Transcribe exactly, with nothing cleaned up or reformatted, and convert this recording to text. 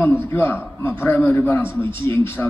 の時は、まあ、プライマリーバランスも一時延期した。